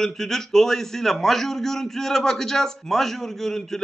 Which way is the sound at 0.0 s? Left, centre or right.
Centre.